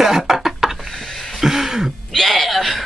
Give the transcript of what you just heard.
Yeah!